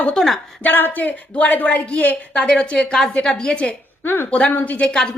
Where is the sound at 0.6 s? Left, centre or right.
Left; by 3.7 s centre.